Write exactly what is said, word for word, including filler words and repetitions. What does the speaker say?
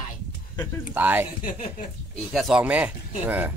ตาย อีกแค่ซองแม่เออ